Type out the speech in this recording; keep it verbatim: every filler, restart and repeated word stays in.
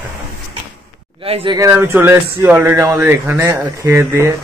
Guys, এখানে আমি চলে এসেছি অলরেডি আমাদের এখানে খেয়ে দিয়ে।